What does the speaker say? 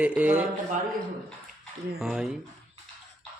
A I.